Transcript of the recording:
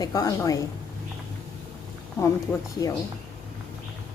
แต่ก็อร่อย หอมถั่วเขียว